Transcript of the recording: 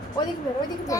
ওইদিকে ফের, ওইদিকে ফের।